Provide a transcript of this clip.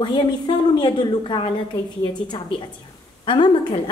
وهي مثال يدلك على كيفية تعبئتها. أمامك.